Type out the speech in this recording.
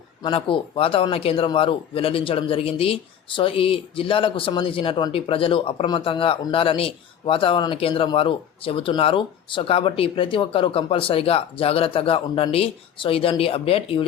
మనకు వాతావరణ కేంద్రం వారు వెల్లడించడం జరిగింది. సో ఈ జిల్లాలకు సంబంధించినటువంటి ప్రజలు అప్రమత్తంగా ఉండాలని వాతావరణ కేంద్రం వారు చెబుతున్నారు. సో కాబట్టి ప్రతి ఒక్కరూ కంపల్సరిగా జాగ్రత్తగా ఉండండి. సో ఇదండి అప్డేట్. ఈ.